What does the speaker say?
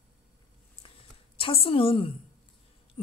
차수는.